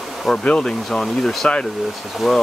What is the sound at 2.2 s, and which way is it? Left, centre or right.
Speech, centre.